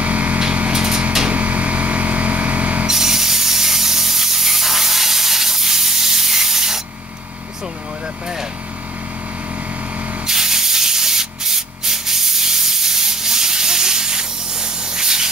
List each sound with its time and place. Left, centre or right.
0.0 s a sound: right
2.9 s spray: centre
10.2 s sanding: centre